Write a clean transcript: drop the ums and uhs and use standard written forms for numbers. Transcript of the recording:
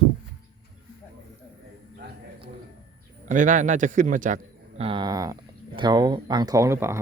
อันนี้น่าจะขึ้นมาจาก แถวอ่างทองหรือเปล่าครับ